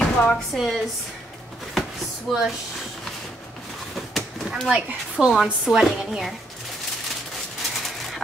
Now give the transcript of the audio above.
Boxes, swoosh. I'm like full on sweating in here.